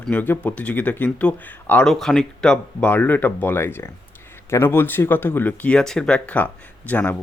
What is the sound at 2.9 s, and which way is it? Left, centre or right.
Speech, left.